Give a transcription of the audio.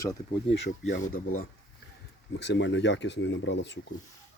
По одній, щоб ягода була максимально якісною і набрала цукру.